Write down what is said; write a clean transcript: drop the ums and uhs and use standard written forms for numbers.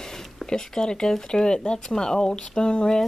Just got to go through it. That's my old spoon rest.